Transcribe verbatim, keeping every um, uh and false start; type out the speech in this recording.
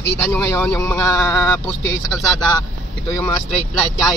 Kita nyo ngayon yung mga poste sa kalsada. Ito yung mga street light, guys.